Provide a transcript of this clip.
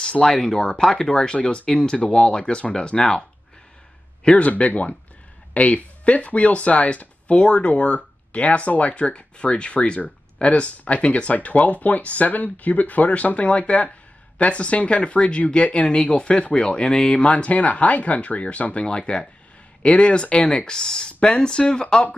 Sliding door. A pocket door actually goes into the wall like this one does. Now, here's a big one. A fifth wheel sized four-door gas electric fridge freezer. That is, I think it's like 12.7 cubic foot or something like that. That's the same kind of fridge you get in an Eagle fifth wheel, in a Montana high country or something like that. It is an expensive upgrade.